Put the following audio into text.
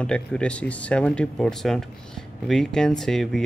Accuracy 70%. We can say we